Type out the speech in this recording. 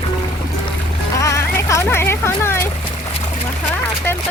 ให้เขาหน่อยให้เขาหน่อย ว้าวเต็ม